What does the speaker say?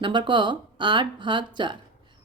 Number ক, 8 ভাগ 4।